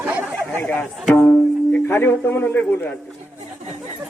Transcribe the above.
नाही का? ते खाली होतं म्हणून लय बोलू आलं.